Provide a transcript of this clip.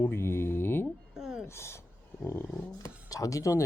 우리 응. 자기 전에.